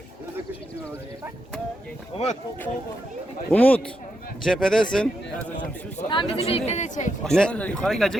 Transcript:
Umut. Umut, cephedesin. Sen bizi birlikte de çek. Ne? Yukarı gelecek.